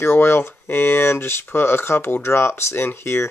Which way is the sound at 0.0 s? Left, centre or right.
Left.